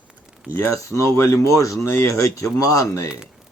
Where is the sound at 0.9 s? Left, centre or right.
Left.